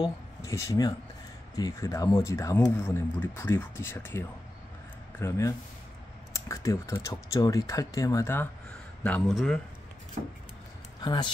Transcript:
계시면 이제 그 나머지 나무 부분에 불이 붙기 시작해요. 그러면 그때부터 적절히 탈 때마다 나무를 하나씩.